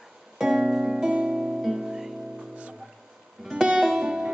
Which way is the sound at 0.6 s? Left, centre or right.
Right.